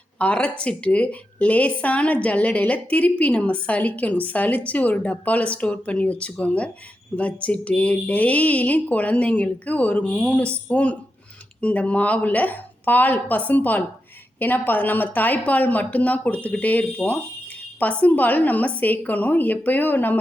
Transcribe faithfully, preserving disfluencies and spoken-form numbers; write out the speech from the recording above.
அரைச்சிட்டு லேசான ஜல்லடையில் திருப்பி நம்ம சலிக்கணும். சலித்து ஒரு டப்பாவில் ஸ்டோர் பண்ணி வச்சுக்கோங்க. வச்சுட்டு டெய்லியும் குழந்தைங்களுக்கு ஒரு மூணு ஸ்பூன் இந்த மாவில் பால், பசும்பால், ஏன்னா ப நம்ம தாய்ப்பால் மட்டும்தான் கொடுத்துக்கிட்டே இருப்போம். பசும்பால் நம்ம சேர்க்கணும். எப்போயோ நம்ம.